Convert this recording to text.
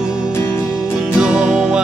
Urukundo.